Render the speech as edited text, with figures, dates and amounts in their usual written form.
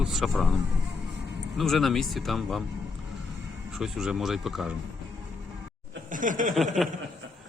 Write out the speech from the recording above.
З шафраном. Ну, вже на місці там вам щось уже може й покажемо.